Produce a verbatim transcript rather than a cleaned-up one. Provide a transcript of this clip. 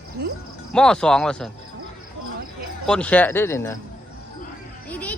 มสองว่าซั่น คนแคะได้นี่นะ ดีดี。